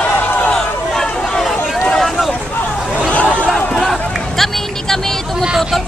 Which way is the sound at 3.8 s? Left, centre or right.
Centre.